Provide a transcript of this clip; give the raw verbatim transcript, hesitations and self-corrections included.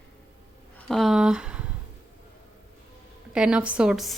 Ten of Swords.